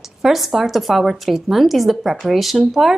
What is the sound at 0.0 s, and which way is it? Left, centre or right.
Speech, centre.